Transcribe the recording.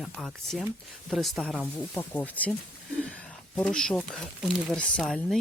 Акція 300 грам в упаковці. Порошок універсальний.